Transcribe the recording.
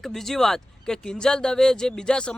બીજી વાત કે કિંજલ દવે જે બીજા